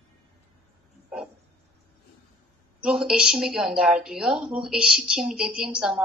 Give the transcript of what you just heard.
Ruh eşimi gönder diyor. Ruh eşi kim dediğim zaman.